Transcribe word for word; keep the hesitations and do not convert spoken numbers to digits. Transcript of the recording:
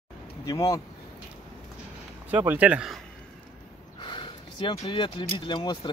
Димон. Все, полетели. Всем привет любителям острых.